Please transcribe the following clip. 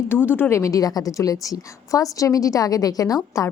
দুটো রেমেডি দেখাতে চলেছি। ফার্স্ট রেমেডিটা আগে দেখে নাও, তারপর।